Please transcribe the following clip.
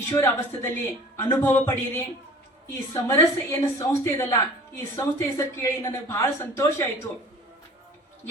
ಕಿಶೋರ ಅವಸ್ಥೆದಲ್ಲಿ ಅನುಭವ ಪಡೀರಿ. ಈ ಸಮರಸ ಏನು ಸಂಸ್ಥೆ ಇದಲ್ಲ, ಈ ಸಂಸ್ಥೆ ಹೆಸರು ಕೇಳಿ ನನಗೆ ಬಹಳ ಸಂತೋಷ ಆಯಿತು.